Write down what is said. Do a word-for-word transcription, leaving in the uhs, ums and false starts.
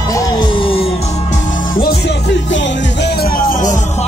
Hey. What's up, Pico Rivera?